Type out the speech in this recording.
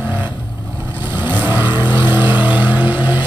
(no speech)